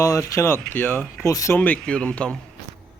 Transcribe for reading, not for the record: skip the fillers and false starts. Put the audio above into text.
Erken attı ya. Pozisyon bekliyordum tam.